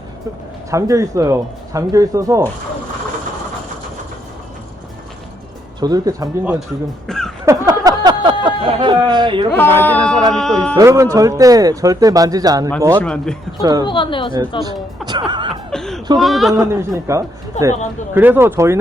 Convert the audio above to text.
잠겨 있어요. 잠겨 있어서 저도 이렇게 잠긴 건 지금 이렇게 만지는 사람이 또 있어요. 여러분 절대 절대 만지지 않을 것. 만지시면 안 돼요. 초등부 같네요, 네. 진짜로. 초등부 전사님이시니까. 네. 말 안 들어요. 그래서 저희는.